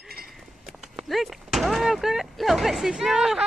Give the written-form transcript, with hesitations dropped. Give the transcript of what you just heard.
Look, oh, I've got little bits of snow.